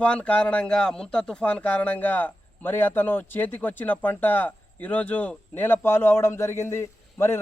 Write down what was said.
కారణంగా, ముంత తుఫాన్ కారణంగా మరి అతను చేతికొచ్చిన పంట ఈరోజు నేలపాలు అవడం జరిగింది. మరి.